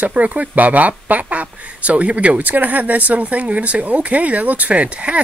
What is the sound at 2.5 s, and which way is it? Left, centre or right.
Speech, right.